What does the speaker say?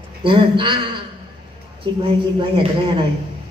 นะ คิดไว้คิดไว้อยากจะได้อะไร